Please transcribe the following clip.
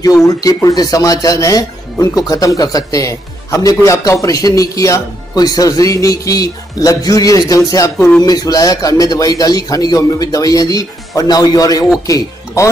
जो उल्टे पुल्टे समाचार हैं उनको खत्म कर सकते हैं। हमने कोई आपका ऑपरेशन नहीं किया, कोई सर्जरी नहीं की, लग्जूरियस ढंग से आपको रूम में सुलाया, कान में दवाई डाली, खाने की होम्योपैथिक दवाइयां दी और now you are okay. और।